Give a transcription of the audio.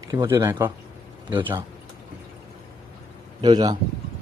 気持ちないか、りょうちゃん。りょうちゃん。